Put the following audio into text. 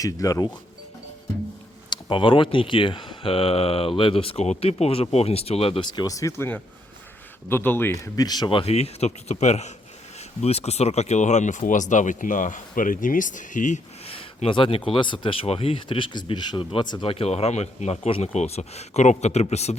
Для рук. Поворотники ледовського типу, вже повністю ледовське освітлення. Додали більше ваги, тобто тепер близько 40 кг у вас давить на передній міст, і на задні колеса теж ваги трішки збільшили, 22 кг на кожне колесо. Коробка 3 плюс 1.